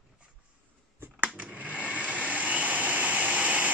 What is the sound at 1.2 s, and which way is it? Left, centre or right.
Vacuum cleaner, right.